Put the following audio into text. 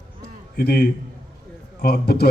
ఇది అద్భుతం.